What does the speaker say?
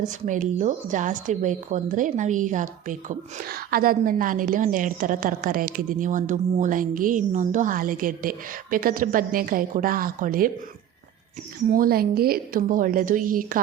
Smell ಜಾಸ್ತಿ ಬೇಕು ಅಂದರೆ ನಾವು ಈಗ ಹಾಕಬೇಕು. ಅದಾದಮೇಲೆ ನಾನಿಲ್ಲಿ ಒಂದು ಎರಡು ಥರ ತರಕಾರಿ ಹಾಕಿದ್ದೀನಿ. ಒಂದು ಮೂಲಂಗಿ, ಇನ್ನೊಂದು ಆಲೂಗೆಡ್ಡೆ. ಬೇಕಾದರೆ ಬದನೆಕಾಯಿ ಕೂಡ ಹಾಕ್ಕೊಳ್ಳಿ. ಮೂಲಂಗಿ ತುಂಬ ಒಳ್ಳೆಯದು. ಈ.